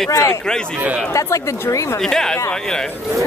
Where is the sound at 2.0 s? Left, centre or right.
Centre.